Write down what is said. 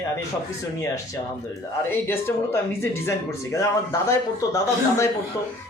আমি সবকিছু নিয়ে আসছি আলহামদুলিল্লাহ। আর এই ড্রেসটা মূলত আমি নিজে ডিজাইন করছি, কারণ আমার দাদাই পড়তো, দাদার দাদাই পড়তো।